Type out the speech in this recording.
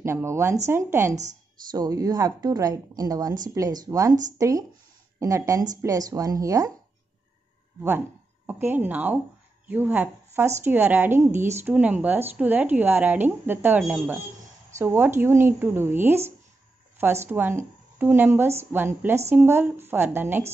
Number ones and tens. So you have to write in the ones place ones 3, in the tens place 1 here 1. Okay, now you have first you are adding these two numbers, to that you are adding the third number. So what you need to do is first one, two numbers, 1 plus symbol. For the next